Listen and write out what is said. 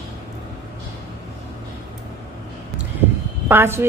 पांचवी।